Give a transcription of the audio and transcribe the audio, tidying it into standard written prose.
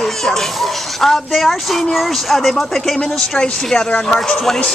Each other. They are seniors. They came in as strays together on March 26th.